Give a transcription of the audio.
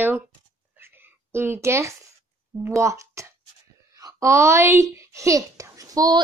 And guess what? I hit 4.